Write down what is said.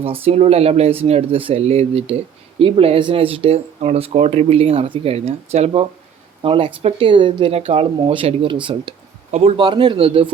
First ടീമിലുള്ള എല്ലാ പ്ലേയേഴ്സിനെയും എടുത്ത് cell ചെയ്തിട്ട് ഈ പ്ലേയേഴ്സിനെ വെച്ചിട്ട് നമ്മുടെ സ്ക്വാഡ് റീബിൽഡിങ് നടത്തി കഴിഞ്ഞാൽ ചിലപ്പോൾ നമ്മൾ എക്സ്പെക്ട് ചെയ്തതിനേക്കാളും മോശമായിരിക്കും റിസൾട്ട്. അപ്പോൾ പറഞ്ഞു വരുന്നത്,